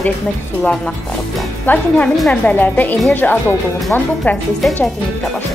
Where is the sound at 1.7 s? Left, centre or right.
Left.